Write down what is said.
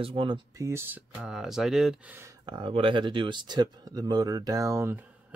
Is one piece, as I did. What I had to do was tip the motor down.